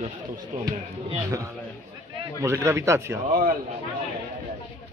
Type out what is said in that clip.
W tą stronę. Może grawitacja.